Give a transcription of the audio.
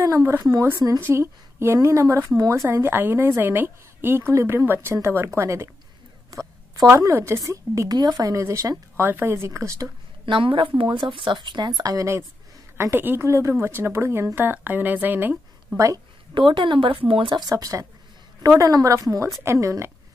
Number of moles నుంచి ఎన్ని number of moles అనేది అయోనైజ్ అయినాయి ఈక్విలిబ్రియం వచ్చేంత వరకు అనేది. ఫార్ములా వచ్చేసి degree of ionization alpha is equals to number of moles of substance ionize, అంటే ఈక్విలిబ్రియం వచ్చినప్పుడు ఎంత అయోనైజ్ అయినాయి by total number of moles of substance. Total number of moles ఎన్ని ఉన్నాయి.